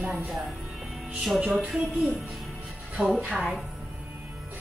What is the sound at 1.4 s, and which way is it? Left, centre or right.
Music, centre.